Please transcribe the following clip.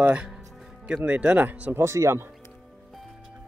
Give them their dinner, some possum yum.